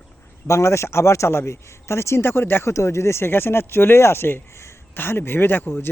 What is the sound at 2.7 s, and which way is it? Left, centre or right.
Speech, left.